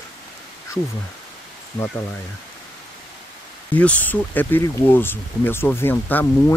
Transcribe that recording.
Chuva no Atalaia. Isso é perigoso. Começou a ventar muito.